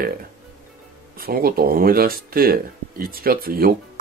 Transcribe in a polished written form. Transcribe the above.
そのことを思い出して、1月4